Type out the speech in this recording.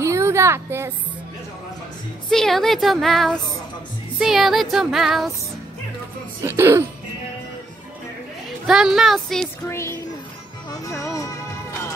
You got this. See a little mouse. See a little mouse. The mouse is green. Oh no.